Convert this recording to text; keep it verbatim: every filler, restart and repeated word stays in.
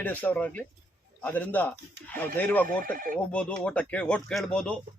D S ಅವರಾಗಲಿ. ಆದ್ದರಿಂದ ನಾವು ಧೈರ್ಯವಾಗಿ ಓಟಕ್ಕೆ ಹೋಗ್ಬೋದು, ಓಟಕ್ಕೆ ಓಟ್ ಕೇಳ್ಬೋದು.